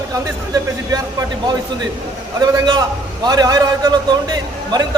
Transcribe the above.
అందిస్తుందని చెప్పేసి BRS party భావిస్తుంది. అదేవిధంగా వారి ఆయురారోగ్యాలతో ఉండి మరింత.